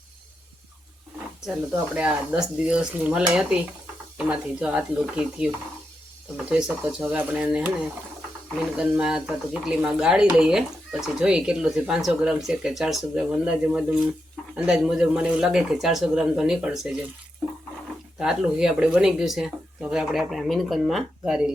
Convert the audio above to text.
ચાલો, તો આપણે આ 10 દિવસની મલાઈ હતી, એમાંથી જો આટલું ઘી થયું, તમે જોઈ શકો છો. હવે આપણે એને હે ને મિનકનમાં અથવા તો કેટલીમાં ગાળી લઈએ, પછી જોઈએ કેટલું છે, 500 ગ્રામ છે કે 400 ગ્રામ. અંદાજ મુજબ મને એવું લાગે કે 400 ગ્રામ તો નીકળશે જ. તો આટલું ઘી આપણે બની ગયું છે. તો હવે આપણે આપણા મિનકનમાં ગાળી.